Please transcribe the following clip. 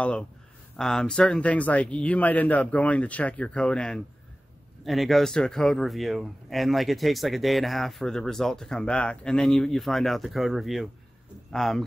Certain things like you might end up going to check your code in, and it goes to a code review, and like it takes like a day and a half for the result to come back, and then you find out the code review.